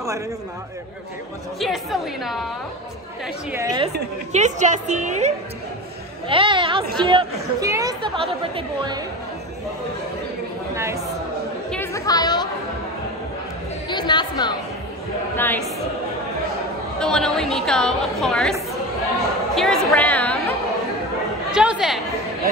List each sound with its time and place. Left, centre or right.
1.6 s a woman's voice: centre
3.5 s a woman's voice: centre
11.7 s chatter: centre
13.8 s a sound: centre
15.3 s speech: centre
17.0 s a woman's voice: centre